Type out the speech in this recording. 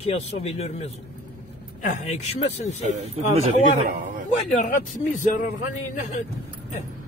Qui a sauvé leur maison. Ikcem-asen si Mazal dagi terɣa. Wali rɣant tmizar, rɣan.